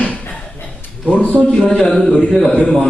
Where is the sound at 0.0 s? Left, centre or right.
Left.